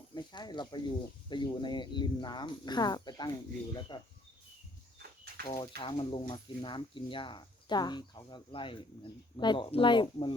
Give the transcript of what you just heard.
ไม่ใช่เราไปอยู่ในริมน้ำริม ค่ะ ไปตั้งอยู่แล้วก็ พอช้างมันลงมากินน้ำกินหญ้า จ้ะ ทีนี้เขาก็ไล่เหมือน ไล่ หลอกเหมือน ไล่ หลอกเหมือน